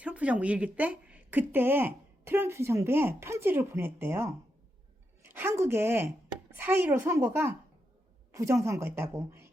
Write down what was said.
트럼프 정부 일기 때 그때 트럼프 정부에 편지를 보냈대요. 한국의 4.15 선거가 부정선거였다고.